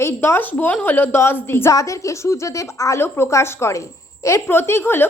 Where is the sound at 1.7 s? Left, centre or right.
Left.